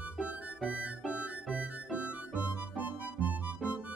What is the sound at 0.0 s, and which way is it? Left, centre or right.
Music, right.